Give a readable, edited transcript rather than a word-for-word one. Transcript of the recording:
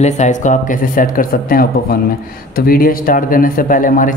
Size को आप कैसे सेट कर सकते हैं ओप्पो फ़ोन में। तो वीडियो स्टार्ट करने से पहले हमारे